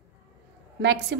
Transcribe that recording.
Maximum.